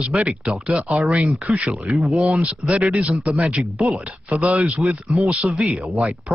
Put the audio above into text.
Cosmetic doctor Irene Koochooloo warns that it isn't the magic bullet for those with more severe weight problems.